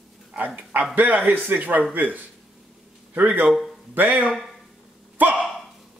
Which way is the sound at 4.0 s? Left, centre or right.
Right.